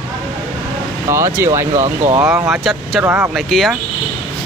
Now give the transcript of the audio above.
Có chịu ảnh hưởng của hóa chất, chất hóa học này kia.